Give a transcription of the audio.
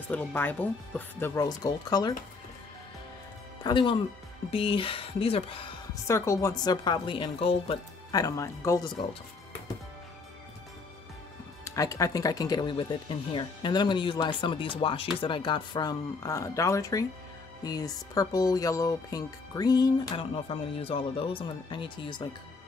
Little Bible, the rose gold color. Probably won't be, these are circle ones are probably in gold, but I don't mind. Gold is gold. I think I can get away with it in here. And then I'm going to utilize some of these washies that I got from Dollar Tree. These purple, yellow, pink, green. I don't know if I'm going to use all of those. I need to use like